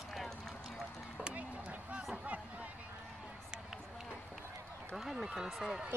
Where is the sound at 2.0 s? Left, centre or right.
Centre.